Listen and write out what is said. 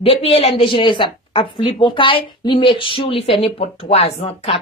Depi Ellen DeGeneres ap flip on kay, li make sure li fè nenpòt 3 an, 4.